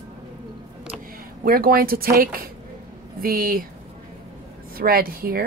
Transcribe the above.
We're going to take the thread here.